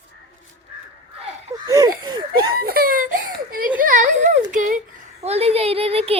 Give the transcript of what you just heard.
എനിക്ക് നല്ല ഓള്.